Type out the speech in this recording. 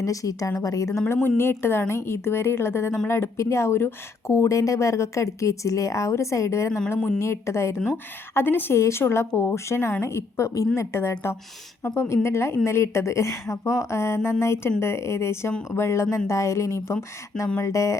ഷീറ്റാണ് പറയുന്നത്. നമ്മൾ മുന്നേ ഇട്ടതാണ്. ഇതുവരെ ഉള്ളത് നമ്മൾ അടുപ്പിന്റെ ആ ഒരു കൂടേന്റെ വിറകൊക്കെ അടുക്കി വെച്ചില്ലേ, ആ ഒരു സൈഡ് വരെ നമ്മൾ മുന്നേ ഇട്ടതായിരുന്നു. അതിന് ശേഷമുള്ള പോർഷനാണ് ഇപ്പം ഇന്നിട്ടത് കേട്ടോ. അപ്പം ഇന്നല്ല, ഇന്നലെ ഇട്ടത്. അപ്പോൾ നന്നായിട്ടുണ്ട്. ഏകദേശം വെള്ളം എന്തായാലും ഇനിയിപ്പം നമ്മളുടെ.